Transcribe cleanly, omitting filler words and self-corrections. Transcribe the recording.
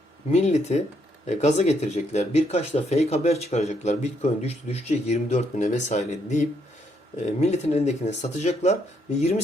Milleti gaza getirecekler. Birkaç da fake haber çıkaracaklar. Bitcoin düştü, düşecek 24 bine vesaire deyip milletin elindekini satacaklar ve 20